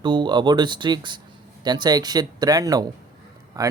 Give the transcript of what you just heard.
To above districts त्यांचा 193. आणि.